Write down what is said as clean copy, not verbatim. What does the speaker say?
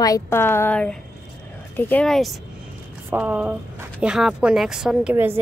Wiper, ठीक है guys. यहाँ आपको नेक्सॉन के।